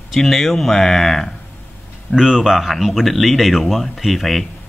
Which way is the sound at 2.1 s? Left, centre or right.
Centre.